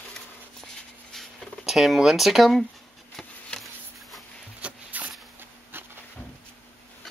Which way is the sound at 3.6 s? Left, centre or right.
Centre.